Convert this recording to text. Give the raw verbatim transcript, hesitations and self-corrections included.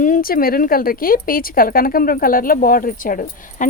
మంచి మెరూన్ కలర్కి peach colour, కనకాంబరం కలర్లో బార్డర్ ఇచ్చాడు. అండ్.